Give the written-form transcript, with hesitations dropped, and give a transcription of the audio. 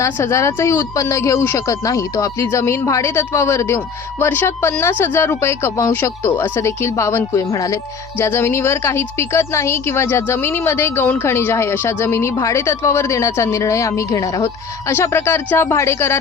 50,000चंही उत्पन्न घेऊ शकत नाही, तो आपली जमीन भाडेतत्वावर देऊन वर्षात 50,000 रुपये कमावू शकतो, असं देखील बावनकुळे म्हणाले. ज्या जमिनीवर काहीच पिकत नाही किंवा ज्या जमिनीमध्ये गौण खनिज आहे, अशा जमिनी भाडेतत्वावर देण्याचा निर्णय आम्ही घेणार आहोत. अशा प्रकारचा भाडेकरार.